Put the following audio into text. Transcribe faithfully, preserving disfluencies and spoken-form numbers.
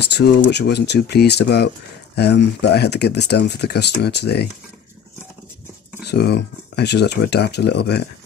Tool, which I wasn't too pleased about, um, but I had to get this done for the customer today, so I just had to adapt a little bit.